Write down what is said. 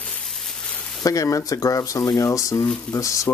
I think I meant to grab something else, and this is what